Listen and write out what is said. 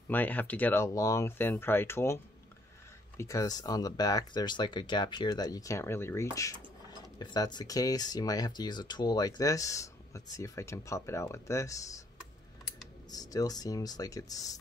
Might have to get a long thin pry tool because on the back there's like a gap here that you can't really reach. If that's the case, you might have to use a tool like this. Let's see if I can pop it out with this. Still seems like it's